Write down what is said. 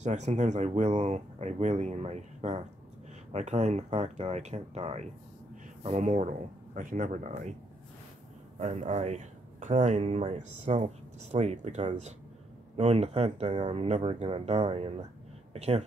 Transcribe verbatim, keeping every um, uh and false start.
So sometimes I willow, I willy in my fact. I cry in the fact that I can't die. I'm immortal. I can never die. And I cry in myself to sleep because knowing the fact that I'm never gonna die and I can't.